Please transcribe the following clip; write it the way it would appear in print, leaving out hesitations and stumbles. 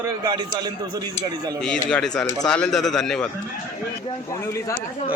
गाडी चालेल तो सर हीच गाडी चालवणार. हीच गाडी चालेल. चालेल दादा, धन्यवाद.